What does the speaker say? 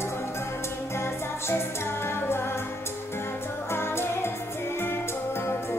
Odkąd pamięta, zawsze stała na toaletce obok.